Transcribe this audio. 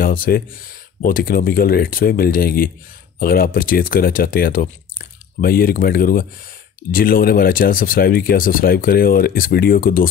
यहाँ से बहुत इकोनॉमिकल रेट्स में मिल जाएंगी। अगर आप परचेज़ करना चाहते हैं तो मैं ये रिकमेंड करूँगा। जिन लोगों ने हमारा चैनल सब्सक्राइब नहीं किया, सब्सक्राइब करें और इस वीडियो को दोस्तों।